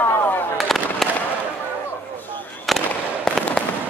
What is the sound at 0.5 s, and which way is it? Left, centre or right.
Fireworks, centre.